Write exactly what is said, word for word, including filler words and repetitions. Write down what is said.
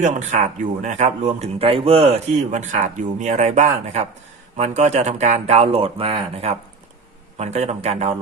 รื่องมันขาดอยู่นะครับ รวมถึงไดรเวอร์ที่มันขาดอยู่มีอะไรบ้างนะครับ มันก็จะทำการดาวน์โหลดมานะครับ มันก็จะทำการดาวน์